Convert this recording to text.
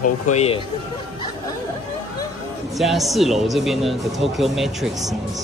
头盔耶。现在4楼这边呢的 Tokyo Matrix 呢。